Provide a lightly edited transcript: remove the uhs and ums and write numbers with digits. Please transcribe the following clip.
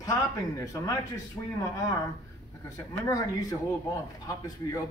Popping this. I'm not just swinging my arm. Like I said, remember when you used to hold the ball and pop this with your elbow?